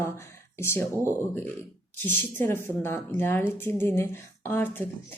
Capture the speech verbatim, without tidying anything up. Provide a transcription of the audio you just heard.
işte o kişi tarafından ilerletildiğini artık.